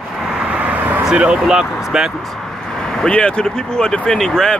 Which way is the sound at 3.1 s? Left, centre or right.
Centre.